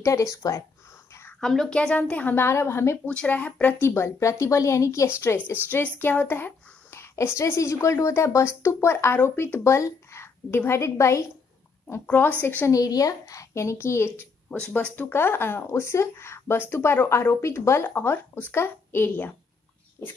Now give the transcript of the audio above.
Square. हम लोग क्या जानते हैं, हमें पूछ रहा है प्रतिबल। प्रतिबल यानी कि स्ट्रेस। स्ट्रेस क्या होता है? Stress is equal to होता है वस्तु पर आरोपित बल divided by cross section area, यानी कि उस वस्तु पर आरोपित बल और उसका एरिया।